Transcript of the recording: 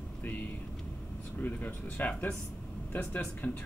The screw that goes to the shaft. This disc can